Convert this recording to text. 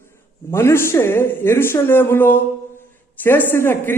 మనష్షే యెరూషలేములో చేసిన.